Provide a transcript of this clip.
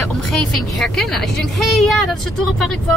Omgeving herkennen. Als je denkt, hé ja, dat is het dorp waar ik woon.